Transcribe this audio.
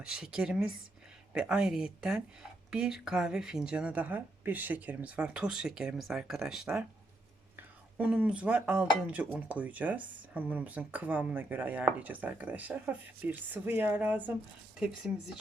Şekerimiz ve ayrıyetten bir kahve fincanı daha bir şekerimiz var. Toz şekerimiz arkadaşlar. Unumuz var. Aldığınca un koyacağız. Hamurumuzun kıvamına göre ayarlayacağız arkadaşlar. Hafif bir sıvı yağ lazım tepsimiz için.